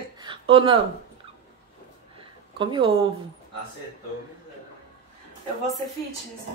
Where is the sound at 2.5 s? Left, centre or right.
Centre.